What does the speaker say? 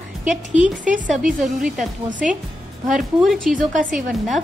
या ठीक से सभी जरूरी तत्वों से भरपूर चीजों का सेवन न।